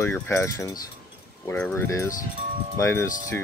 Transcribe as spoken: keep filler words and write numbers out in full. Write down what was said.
Your passions, whatever it is. Mine is to